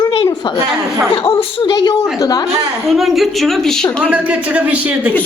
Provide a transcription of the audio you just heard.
En ufağı. Ha, onu suyla yoğurdular. Onun küçüğünü pişirdik. Onu küçüğü pişirdik.